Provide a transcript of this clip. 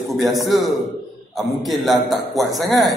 Biasa, mungkinlah tak kuat sangat.